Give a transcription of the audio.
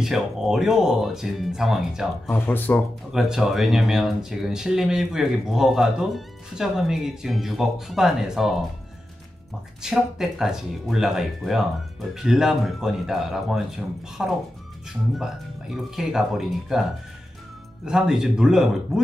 이제 어려워진 상황이죠. 아, 벌써? 그렇죠. 왜냐면 지금 신림 1구역의 무허가도 투자 금액이 지금 6억 후반에서 막 7억대까지 올라가 있고요. 빌라 물건이다 라고 하면 지금 8억 중반 막 이렇게 가버리니까 사람들이 이제 놀라요. 뭐.